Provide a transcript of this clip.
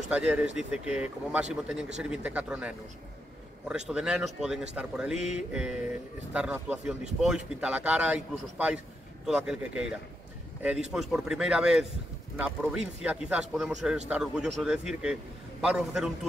Talleres dice que como máximo teñen que ser 24 nenos. O resto de nenos poden estar por alí, estar na actuación dispois, pintar a cara, incluso os pais, todo aquel que queira. Dispois, por primeira vez na provincia, quizás podemos estar orgullosos de decir que vamos a facer un tour.